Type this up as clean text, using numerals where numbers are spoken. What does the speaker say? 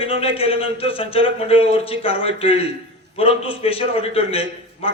विनवण्या केल्यानंतर संचालक मंडळावरची कारवाई टळली, परंतु स्पेशल ऑडिटरने.